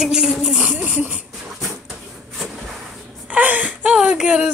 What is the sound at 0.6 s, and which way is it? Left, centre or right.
Speech, centre.